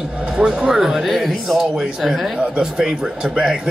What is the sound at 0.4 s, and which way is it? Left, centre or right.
A man's voice, centre.